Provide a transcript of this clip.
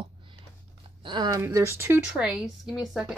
There's two trays. Give me a second.